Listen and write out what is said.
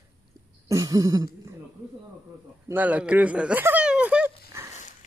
¿Lo cruzo o no lo cruzo? No lo cruzas.